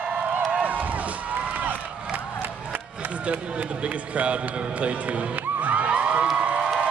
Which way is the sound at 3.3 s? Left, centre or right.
Right.